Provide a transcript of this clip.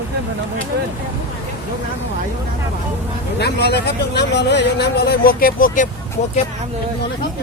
ยกน้ำถวายยกน้ำถวาย ยกน้ำรอเลยครับยกน้ำรอเลยยกน้ำรอเลยหมวกเก็บหมวกเก็บหมวกเก็บ น้ำเลย